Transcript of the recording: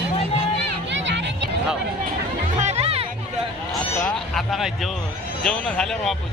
हो. आता काय जेवण झाल्यावर वापस.